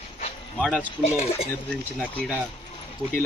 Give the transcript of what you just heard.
Model స్కూల్లో నిర్వహించిన క్రీడా పోటీల.